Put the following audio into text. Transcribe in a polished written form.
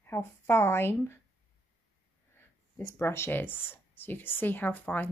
how fine this brush is. So you can see how fine